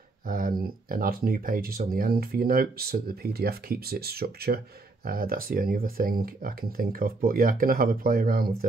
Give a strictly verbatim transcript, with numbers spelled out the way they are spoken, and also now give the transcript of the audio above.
um, and add new pages on the end for your notes so that the P D F keeps its structure. Uh, that's the only other thing I can think of. But yeah, I'm gonna have a play around with